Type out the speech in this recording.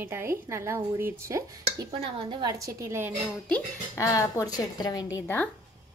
ஆகி நல்லா ஊறிடுச்சு. இப்போ நம்ம வந்து வடச்சட்டியில் எண்ணெய் ஊற்றி பொரிச்சு எடுத்துட வேண்டியதுதான்.